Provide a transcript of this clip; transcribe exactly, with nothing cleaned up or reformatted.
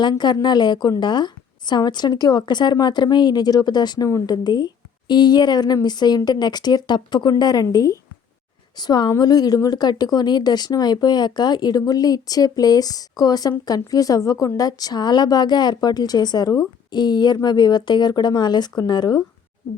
అలంకరణ లేకుండా సంవత్సరానికి ఒక్కసారి మాత్రమే ఈ నిజరూప దర్శనం ఉంటుంది. ఈ ఇయర్ ఎవరైనా మిస్ అయ్యి ఉంటే నెక్స్ట్ ఇయర్ తప్పకుండా రండి. స్వాములు ఇడుముడు కట్టుకొని దర్శనం అయిపోయాక ఇడుముళ్ళు ఇచ్చే ప్లేస్ కోసం కన్ఫ్యూజ్ అవ్వకుండా చాలా బాగా ఏర్పాట్లు చేశారు. ఈ ఇయర్ మా బేబత్తయ్య గారు కూడా మాలేసుకున్నారు.